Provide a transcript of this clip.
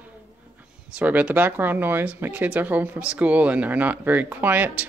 Sorry about the background noise. My kids are home from school and are not very quiet.